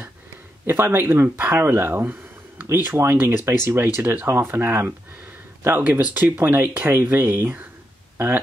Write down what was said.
If I make them in parallel, each winding is basically rated at half an amp. That will give us 2.8 kV at